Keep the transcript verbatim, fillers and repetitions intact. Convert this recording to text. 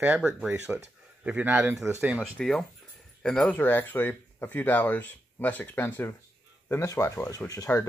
Fabric bracelet if you're not into the stainless steel. And those are actually a few dollars less expensive than this watch was, which is hard to